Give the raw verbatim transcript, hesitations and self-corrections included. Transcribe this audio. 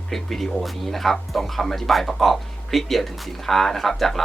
คลิปวิดีโอนี้นะครับ ตรงคำอธิบายประกอบคลิกเดียวถึงสินค้านะครับจาก